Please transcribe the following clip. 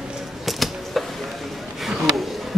Cool.